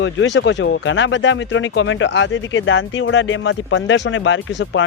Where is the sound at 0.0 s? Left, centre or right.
Left.